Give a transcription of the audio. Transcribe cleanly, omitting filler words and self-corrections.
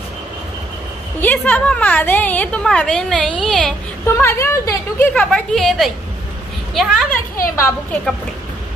ये सब हमारे हैं, ये तुम्हारे नहीं है। तुम्हारे और डेटू की कपड़ ये रही, यहाँ रखे हैं बाबू के कपड़े।